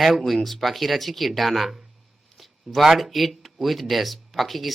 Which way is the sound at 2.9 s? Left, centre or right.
Centre.